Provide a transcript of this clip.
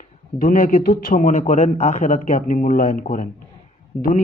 দুনিয়াকে তুচ্ছ মনে করেন, আখেরাতকে আপনি মূল্যায়ন করেন। দুনিয়া।